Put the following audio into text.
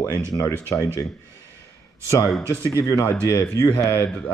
Engine note is changing. So just to give you an idea, if you had